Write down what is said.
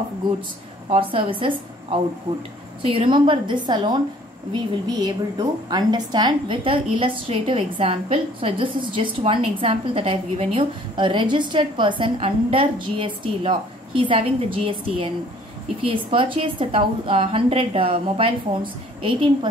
Of goods or services output. So you remember this alone, we will be able to understand with an illustrative example. So this is just one example that I have given you. A registered person under GST law, he is having the GSTN. If he has purchased 100 mobile phones, 18%